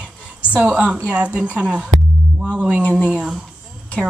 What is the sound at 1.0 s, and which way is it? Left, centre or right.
Speech, right.